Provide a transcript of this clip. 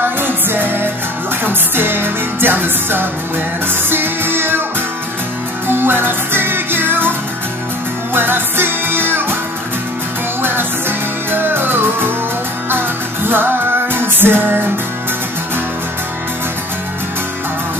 Blinded, like I'm staring down the sun when I see you, when I see you, when I see you, when I see you, I'm blinded. I'm